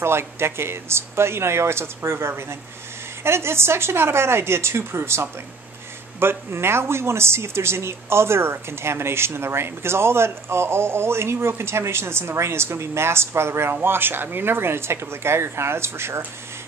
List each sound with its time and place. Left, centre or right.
0.0 s speech: right
13.8 s speech: right